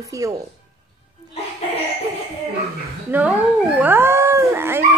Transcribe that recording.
Feel? No, well, I